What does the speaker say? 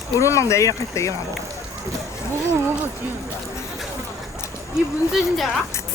오르막 내리막 할 때 이게 맞아. 뭐 지금. 이게 무슨 뜻인지 알아?